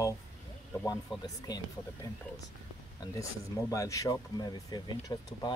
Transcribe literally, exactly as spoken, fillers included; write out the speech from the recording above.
The one for the skin, for the pimples. And this is mobile shop. Maybe if you have interest to buy.